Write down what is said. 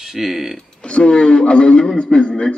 Shit. So as I was leaving this place the next